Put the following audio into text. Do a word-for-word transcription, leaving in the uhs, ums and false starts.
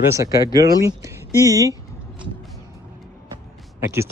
Acá girly. Y aquí está.